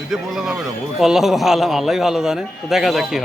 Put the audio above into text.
এটা বলা যাবে না। আল্লাহ আলাম, আল্লাহ ভালো জানে। তো দেখা যাক কি হয়।